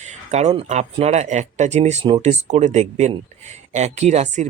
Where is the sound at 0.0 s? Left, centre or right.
Right.